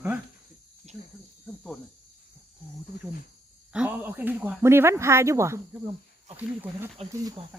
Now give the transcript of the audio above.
ฮะ เครื่องต้น โอ้โหท่านผู้ชม เอาแค่นี้ดีกว่า มื้อนี้วันพระอยู่บ่ ท่านผู้ชมเอาแค่นี้ดีกว่านะครับเอาแค่นี้ดีกว่า